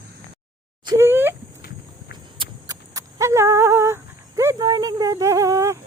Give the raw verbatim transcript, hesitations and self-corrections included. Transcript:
Chi! Hello! Good morning, bebe!